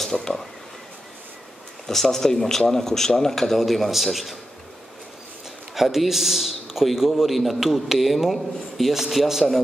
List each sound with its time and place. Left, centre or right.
0.0 s speech: centre
1.9 s speech: centre
5.8 s a man's voice: centre